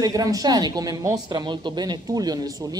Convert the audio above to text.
Gramsciani, come mostra molto bene Tullio nel suo libro.